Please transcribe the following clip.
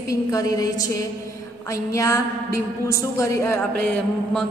કરી રહી છે. અહીંયા ડિમ્પુ શું કરી આપણે?